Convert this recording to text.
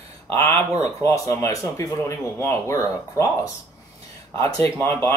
I wear a cross on my. Some people don't even want to wear a cross. I take my Bible.